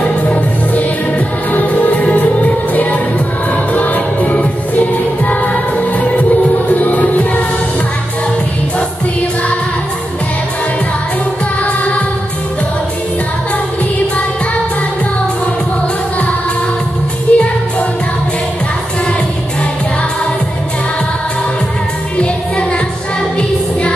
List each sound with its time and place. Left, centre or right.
0.0 s music: left
11.6 s music: left
17.3 s music: left